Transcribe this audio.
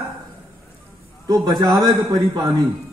तो बचावे के परी पानी।